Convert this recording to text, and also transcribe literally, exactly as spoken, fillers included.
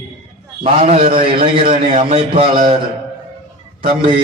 மாநகர இளைஞரணி அமைப்பாளர் தம்பி.